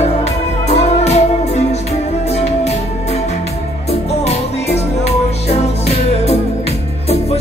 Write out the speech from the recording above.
All these bitters, all these wars shall serve.